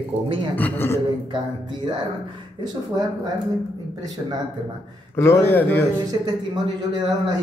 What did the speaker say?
Comían, pero en cantidad, hermano. Eso fue algo impresionante, hermano. Gloria a Dios. Ese testimonio yo le he dado en las